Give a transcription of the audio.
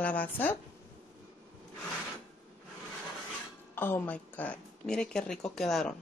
Calabaza. Oh my God. Mire qué rico quedaron.